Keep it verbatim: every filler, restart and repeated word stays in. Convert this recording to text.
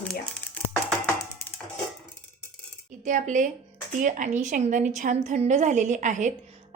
इथे आपले तीळ आणि शेंगदाणे छान थंड झालेले आहेत.